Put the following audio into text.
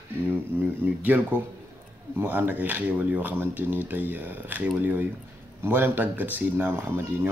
Ñu jël ko mu ànd ak ay xéewal yoo xamante ni tey xéewal yooyu mboolem tàggat Seydina Muhammad yi.